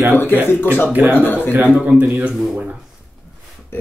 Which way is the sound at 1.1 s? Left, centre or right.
Left.